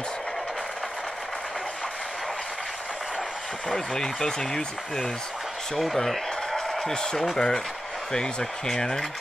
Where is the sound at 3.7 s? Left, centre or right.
Centre.